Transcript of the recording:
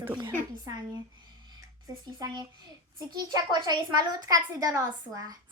Napisanie. To jest pisanie. Czy Kicia Kłocia jest malutka, czy dorosła?